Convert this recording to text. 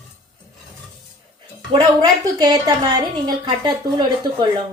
உங்களோட உரைப்புக்கு ஏற்ற மாதிரி நீங்கள் கட்டத்தூள் எடுத்துக்கொள்ளுங்க.